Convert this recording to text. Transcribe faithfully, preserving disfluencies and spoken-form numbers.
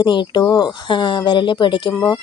നീട്ടുമോ, വിരൽ പിടിക്കുമ്പോൾ.